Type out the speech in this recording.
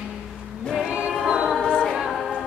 Napalm sky.